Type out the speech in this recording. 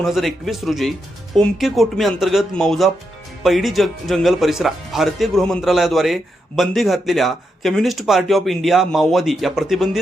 2021 रोजी पोमके कोटमी अंतर्गत मौजा पैडी जंगल परिसरात भारतीय गृह मंत्रालयाद्वारे बंदी घातलेल्या communist party of India माओवादी या प्रतिबंधित.